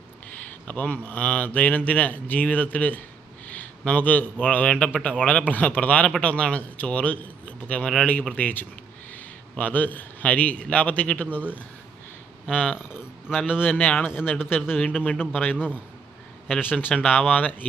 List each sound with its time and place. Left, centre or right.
0.5 s speech: left
4.6 s a man's voice: centre
13.6 s speech: left
14.0 s a man's voice: left
14.8 s a man's voice: left
15.5 s a man's voice: right
16.4 s a man's voice: left
16.9 s a man's voice: left
17.3 s speech: left